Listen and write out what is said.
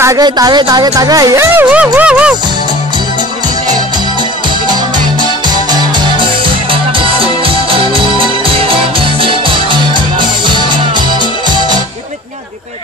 Tagay, tagay, tagay, tagay. Yeah, woo, woo, woo.